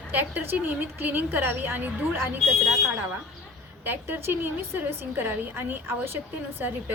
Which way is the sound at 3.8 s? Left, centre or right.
Right.